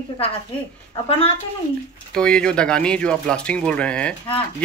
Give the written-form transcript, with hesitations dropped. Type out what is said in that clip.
के कहा थे, अब बनाते नहीं। तो ये जो दगानी जो आप ब्लास्टिंग बोल रहे हैं, हाँ।